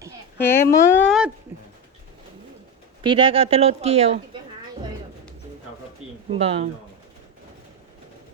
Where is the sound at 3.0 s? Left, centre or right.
Centre.